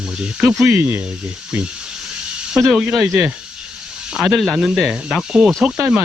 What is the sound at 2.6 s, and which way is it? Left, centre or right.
Speech, centre.